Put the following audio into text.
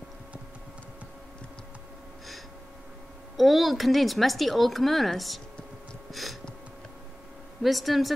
Old contains musty old kimonos. Wisdoms of